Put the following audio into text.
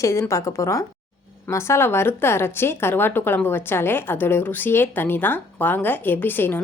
செய்யுதுன்னு பார்க்க போகிறோம். மசாலா வறுத்து அரைச்சி கருவாட்டு குழம்பு வச்சாலே அதோட ருசியே தனி தான். வாங்க எப்படி செய்யணும்னு.